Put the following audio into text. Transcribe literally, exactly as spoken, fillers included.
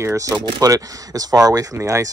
Here, so we'll put it as far away from the ice.